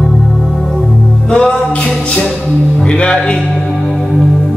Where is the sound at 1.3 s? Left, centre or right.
Centre.